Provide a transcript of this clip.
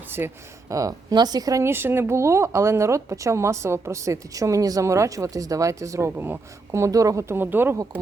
У нас їх раніше не було, але народ почав масово просити. Що мені заморачуватись, давайте зробимо. Кому дорого, тому дорого, кому